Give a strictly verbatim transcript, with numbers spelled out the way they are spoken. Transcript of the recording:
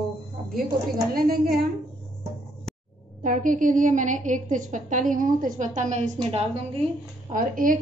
अब घी को पिघलने देंगे हम। तड़के के लिए मैंने एक तेज़पत्ता ली हूँ, तेज़पत्ता मैं इसमें डाल दूँगी और एक।